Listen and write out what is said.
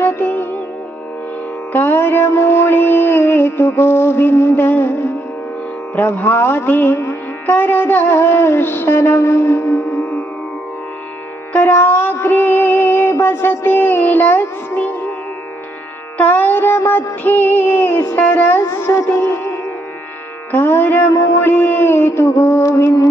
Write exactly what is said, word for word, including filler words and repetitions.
करमूले तु गोविन्द प्रभाते करदर्शनम्। कराग्रे वसते लक्ष्मी करमध्ये सरस्वती करमूले तु गोविन्द।